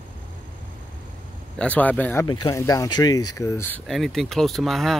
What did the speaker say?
That's why I've been cutting down trees, because anything close to my house.